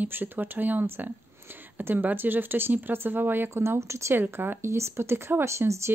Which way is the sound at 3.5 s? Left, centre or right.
Right.